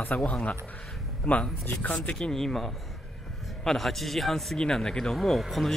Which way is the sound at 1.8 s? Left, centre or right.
Left.